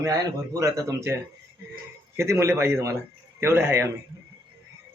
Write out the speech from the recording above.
आम्ही आहे ना भरपूर आता. तुमचे किती मुले पाहिजे तुम्हाला? तेवढे आहे आम्ही.